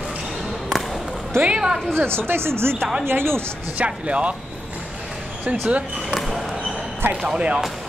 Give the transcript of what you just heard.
对了，就是手在伸直，打完你还又下去了，伸直，太早了。